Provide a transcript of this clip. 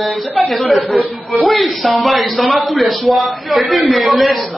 C'est pas question de feu. Oui, il s'en va tous les soirs. Et puis il me laisse là.